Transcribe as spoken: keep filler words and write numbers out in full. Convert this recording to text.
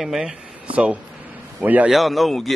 Man. So when y'all y'all know we get.